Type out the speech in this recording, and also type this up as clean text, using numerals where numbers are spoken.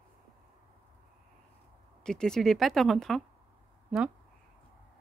Tu t'essuies les pattes en rentrant? Non?